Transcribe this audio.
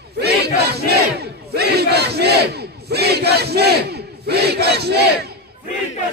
Free Kashmir! Free Kashmir! Free Kashmir! Free Kashmir!